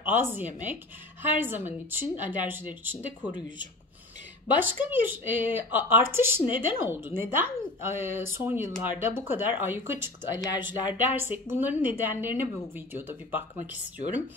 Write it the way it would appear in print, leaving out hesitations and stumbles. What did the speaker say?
Az yemek her zaman için alerjiler için de koruyucu. Başka bir artış neden oldu? Neden son yıllarda bu kadar ayyuka çıktı alerjiler dersek bunların nedenlerine bu videoda bir bakmak istiyorum.